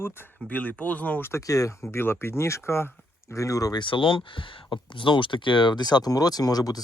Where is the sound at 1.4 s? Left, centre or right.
Left.